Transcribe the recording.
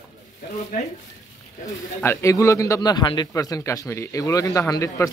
আর এগুলো কিন্তু আপনার 100% কাশ্মীরি, এগুলো কিন্তু 100%